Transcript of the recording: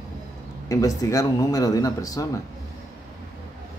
Investigar un número de una persona.